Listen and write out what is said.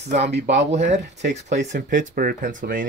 Zombie Bobblehead takes place in Pittsburgh, Pennsylvania.